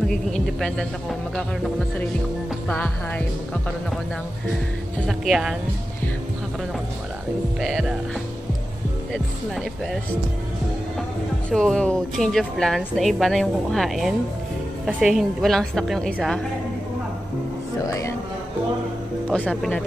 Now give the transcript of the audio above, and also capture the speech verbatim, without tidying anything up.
Magiging independent ako, magkakaroon ako ng sarili kong bahay, magkakaroon ako ng sasakyan, magkakaroon ako ng maraming pera. Let's manifest. So, change of plans, na iba na yung kukuhain. Kasi hindi, walang stock yung isa. So, ayan. Kausapin natin.